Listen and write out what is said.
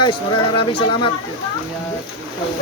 Guys, maraming maraming salamat.